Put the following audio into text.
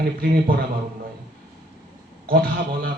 প্রেমে পড়া বারণ নয়, কথা বলা।